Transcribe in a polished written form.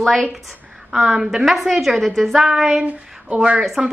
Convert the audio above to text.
Liked the message or the design or something.